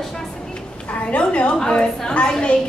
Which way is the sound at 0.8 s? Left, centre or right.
Left.